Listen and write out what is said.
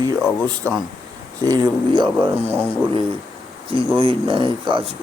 অবস্থান, সেই রবি আবার মঙ্গলে ত্রিগোহিণের কাজ।